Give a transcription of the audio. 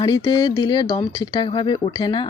হাঁড়িতে দিলে দম ঠিকঠাকভাবে ওঠে না।